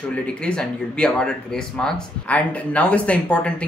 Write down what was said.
Surely decrease and you'll be awarded grace marks. And now is the important thing.